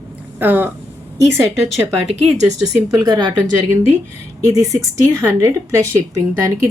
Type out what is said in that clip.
ఈ సెట్ వచ్చేపాటికి జస్ట్ సింపుల్గా రావటం జరిగింది. ఇది 1600 ప్లస్ షిప్పింగ్. దానికి.